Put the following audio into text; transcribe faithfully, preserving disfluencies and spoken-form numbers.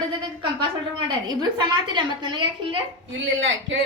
Compass order ಮಾಡ್ಯಾರ. ಇಬ್ರು ಸಮ ಆತಿಲ್ಲ, ಮತ್ ನನಗೆ ಯಾಕೆ ಹಿಂಗ? ಇಲ್ಲ ಇಲ್ಲ, ಕೇಳಿ.